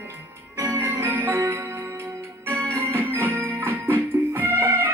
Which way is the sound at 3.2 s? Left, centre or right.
Right.